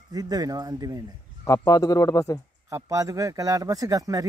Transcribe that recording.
සිද්ධ වෙනවා අන්තිමේට. කප්පාදු කරුවට පස්සේ? කප්පාදු කළාට පස්සේ ගස් මැරි.